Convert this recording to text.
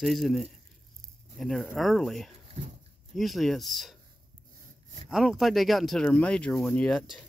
Season it, and they're early. Usually it's, I don't think they got into their major one yet.